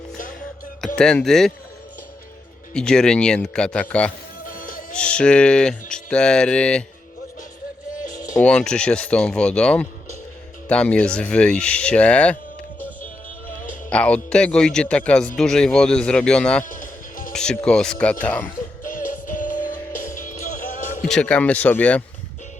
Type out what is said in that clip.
A tędy idzie rynienka taka 3, 4, łączy się z tą wodą. Tam jest wyjście. A od tego idzie taka z dużej wody zrobiona przykoska tam. I czekamy sobie.